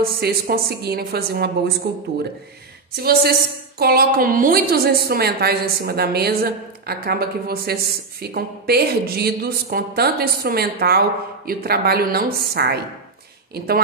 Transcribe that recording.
Vocês conseguirem fazer uma boa escultura. Se vocês colocam muitos instrumentais em cima da mesa, acaba que vocês ficam perdidos com tanto instrumental e o trabalho não sai. Então,